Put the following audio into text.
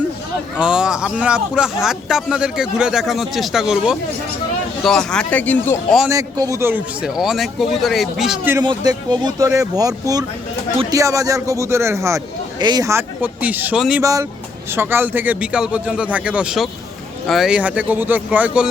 আপনারা পুরো হাটটা আপনাদেরকে ঘুরে দেখানোর চেষ্টা করব। তো হাটে কিন্তু অনেক কবুতর উঠছে, অনেক কবুতর। এই বৃষ্টির মধ্যে কবুতরে ভরপুর পুটিয়া বাজার কবুতরের হাট। এই হাট প্রতি শনিবার সকাল থেকে বিকাল পর্যন্ত থাকে দর্শক। এই হাটে কবুতর ক্রয় করলে।